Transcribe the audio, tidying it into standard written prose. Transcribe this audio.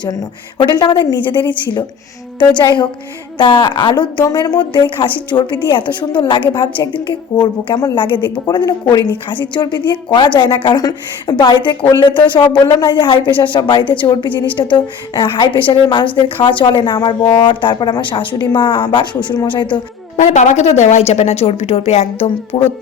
জন্য। হোটেলটা আমাদের নিজেদেরই ছিল। তো যাই হোক, তা আলুর দমের মধ্যে ওই খাসির চর্বি দিয়ে এত সুন্দর লাগে, ভাবছি একদিনকে করবো, কেমন লাগে দেখবো। কোনোদিনও করিনি, খাসির চর্বি দিয়ে করা যায় না, কারণ বাড়িতে করলে তো সব বললাম না যে হাই প্রেশার, সব বাড়িতে চর্বি জিনিসটা তো হাই প্রেশারের মানুষদের খাওয়া চলে না। আমার বর, তারপর আমার শাশুড়ি মা, আবার শ্বশুর মশাই তো মানে বাবাকে তো দেওয়াই যাবে না চর্বি টর্বি একদম পুরো।